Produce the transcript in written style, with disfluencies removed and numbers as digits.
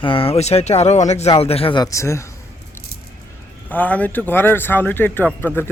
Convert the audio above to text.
ওই সাইডে আরও অনেক জাল দেখা যাচ্ছে। আমি একটু ঘরের ছাউনিটা একটু আপনাদেরকে।